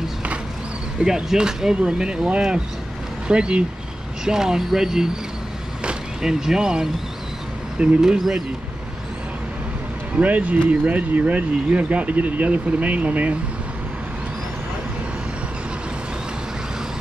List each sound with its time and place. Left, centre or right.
0.9 s speech: right
4.2 s speech: centre
7.8 s speech: right
10.1 s speech: right